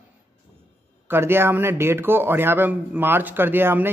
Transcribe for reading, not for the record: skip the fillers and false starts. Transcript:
कर दिया हमने डेट को, और यहाँ पे मार्च कर दिया हमने।